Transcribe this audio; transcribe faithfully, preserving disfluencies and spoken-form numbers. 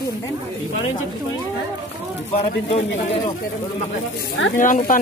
Jangan lupa.